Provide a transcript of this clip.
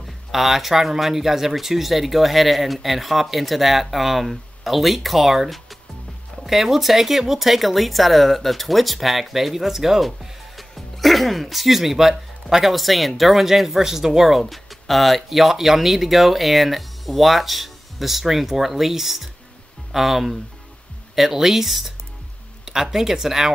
I try and remind you guys every Tuesday to go ahead and hop into that elite card. Okay, we'll take it. We'll take elites out of the Twitch pack, baby. Let's go. Excuse me, but like I was saying, Derwin James versus the world. Y'all need to go and watch the stream for at least, I think it's an hour.